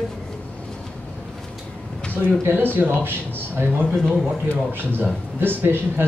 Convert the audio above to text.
So you tell us your options. I want to know what your options are. This patient has